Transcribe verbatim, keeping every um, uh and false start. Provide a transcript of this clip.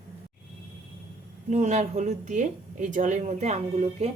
নুন আর হলুদ দিয়ে এই জলের মধ্যে আমগুলোকে।